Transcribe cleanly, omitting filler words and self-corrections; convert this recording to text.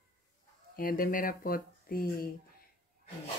ये दे मेरा पति।